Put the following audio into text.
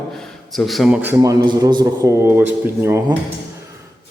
Це все максимально розраховувалось під нього.